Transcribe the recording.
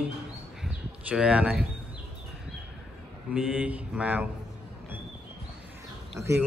Chòe này, mi, mào. Khi.